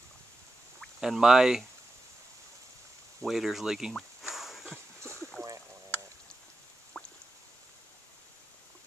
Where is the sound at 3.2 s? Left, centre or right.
Centre.